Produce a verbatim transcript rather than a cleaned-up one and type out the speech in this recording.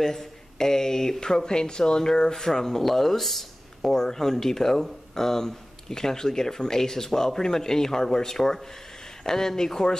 With a propane cylinder from Lowe's or Home Depot. Um, you can actually get it from Ace as well, pretty much any hardware store. And then the